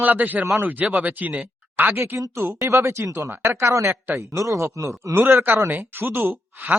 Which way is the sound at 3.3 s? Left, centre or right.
Right.